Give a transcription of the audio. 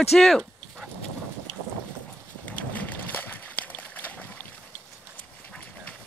Two.